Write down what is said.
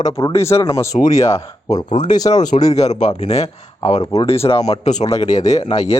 Producer நம்ம சூர்யா ஒரு ப்ரொடியூசராக அவர் சொல்லியிருக்காருப்பா அப்படின்னு. அவர் ப்ரொடியூசராக மட்டும் சொல்ல கிடையாது. நான்.